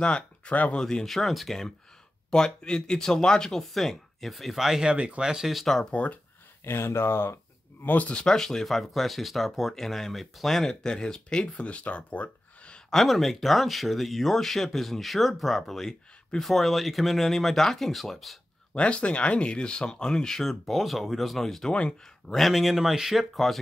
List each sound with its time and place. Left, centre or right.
0.0 s speech: left
0.7 s speech: centre
2.3 s speech: centre
4.9 s speech: right
5.2 s speech: centre
5.5 s speech: centre
6.6 s speech: left
7.8 s speech: left
8.1 s speech: centre
8.4 s speech: centre
11.5 s speech: left
12.9 s speech: centre
18.7 s speech: left; by 23.6 s centre